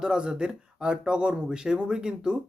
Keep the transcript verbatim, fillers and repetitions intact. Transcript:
আজাদের টগর মুভি, সেই মুভি কিন্তু।